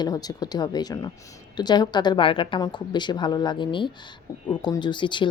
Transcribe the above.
হচ্ছে ক্ষতি হবে এই জন্য। তো যাই হোক, তাদের বার্গারটা আমার খুব বেশি ভালো লাগেনি, ওরকম জুসি ছিল।